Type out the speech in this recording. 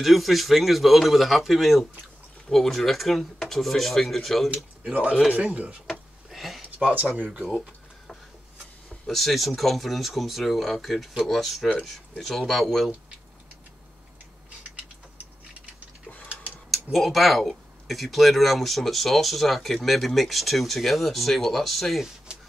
Do fish fingers, but only with a Happy Meal. What would you reckon to a fish finger challenge? You don't like fish fingers? It's about time you go up. Let's see some confidence come through, our kid, for the last stretch. It's all about will. What about if you played around with some sauces, our kid, maybe mix two together, see what that's saying.